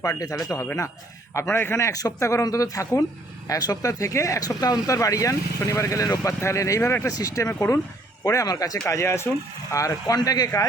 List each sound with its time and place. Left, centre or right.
0.0 s speech: left
2.1 s speech: left
4.9 s speech: left
7.1 s speech: left
7.6 s speech: left
8.2 s speech: left
8.9 s speech: left
9.7 s speech: left
10.2 s speech: left